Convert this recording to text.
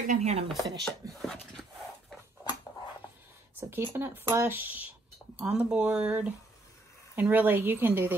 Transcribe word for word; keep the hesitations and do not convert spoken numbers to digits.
Down here and I'm gonna finish it. So keeping it flush on the board, and really you can do